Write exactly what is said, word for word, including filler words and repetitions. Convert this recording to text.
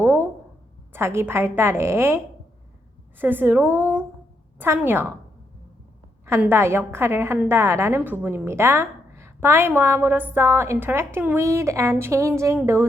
자기 발달에 스스로 참여한다, 역할을 한다라는 부분입니다. By 뭐함으로써 interacting with and changing those.